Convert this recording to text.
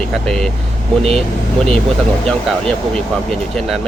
Sikkhate. มุนีผู้สงบย่อมกล่าวเรียกผู้มีความเพียรอยู่เช่นนั้น